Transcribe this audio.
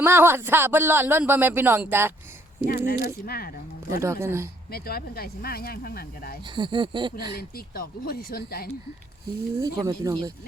มาหอดสาเพิ่นร้อนล้นพ่อแม่พี่น้องจ้า ย่างได้เราสิมาดอก เดี๋ยวดอกนั่นหน่อย แม่จ้อยเพิ่นไก่สิมาย่างข้างนั้นก็ได้คุณน่ะเล่น TikTok อยู่บ่ได้สนใจนี่ เฮ้ยพ่อแม่พี่น้องเลย